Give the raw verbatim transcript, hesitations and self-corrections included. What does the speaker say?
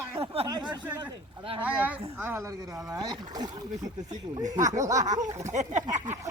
আয় আয় আয় হালার করে হালা আয়।